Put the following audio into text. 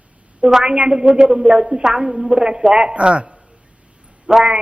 வாங்கியாந்து பூஜை ரூம்ல வச்சு சாமி கும்பிடுறேன் சார்.